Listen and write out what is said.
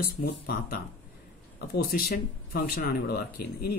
Smooth പാത്താണ്. Position function ആണ് ഇവിടെ work ചെയ്യുന്നത്. ഇനി.